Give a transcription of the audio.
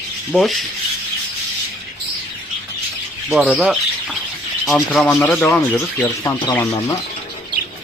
Boş. Bu arada antrenmanlara devam ediyoruz. Yarışma antrenmanlarına.